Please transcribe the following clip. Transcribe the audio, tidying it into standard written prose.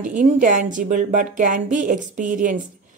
Intangible but can be experienced.